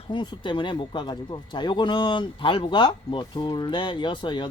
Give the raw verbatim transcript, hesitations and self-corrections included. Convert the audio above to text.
홍수 때문에 못 가가지고. 자, 요거는 발부가 뭐 둘, 넷, 여섯, 여덟.